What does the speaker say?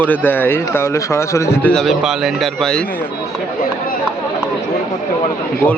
করে দেয় তাহলে সরাসরি জিতে যাবে পাল এন্টারপ্রাইজ। গোল।